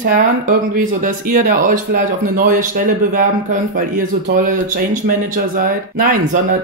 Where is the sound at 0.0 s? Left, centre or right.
Right.